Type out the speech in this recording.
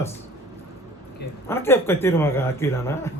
Ana kep ka tirma ga akilana.